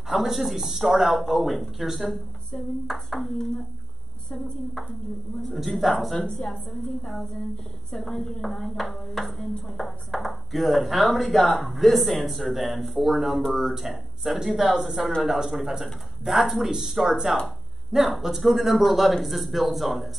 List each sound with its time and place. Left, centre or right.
0.1 s speech: centre
5.5 s speech: centre
7.9 s speech: centre